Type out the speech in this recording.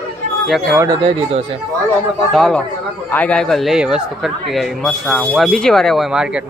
કેકનો order દઈ દીધો છે. ચાલો, આગળ આગળ લઈએ, વસ્તુ કરતી આવી મસ્ત. હું આ બીજી વાર આવ્યો હોય માર્કેટમાં.